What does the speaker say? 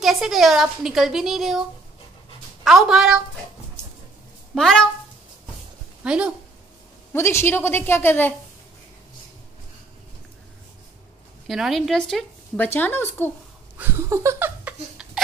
कैसे गए और आप निकल भी नहीं रहे हो? आओ बाहर आओ, बाहर आओ। हेलो, वो देख शीरो को देख क्या कर रहा है। You not interested? बचाना उसको।